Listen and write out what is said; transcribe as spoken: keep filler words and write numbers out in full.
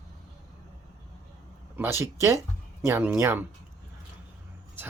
맛있게 냠냠. 자.